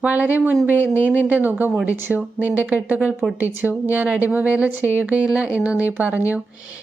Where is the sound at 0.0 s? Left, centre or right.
Right.